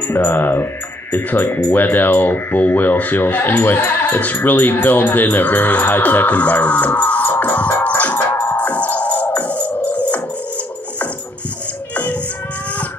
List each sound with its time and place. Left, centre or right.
0.1 s speech: left
8.5 s music: left
9.8 s dog: left
11.9 s music: left